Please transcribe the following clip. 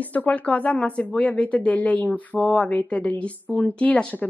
Visto qualcosa, ma se voi avete delle info, avete degli spunti, lasciate.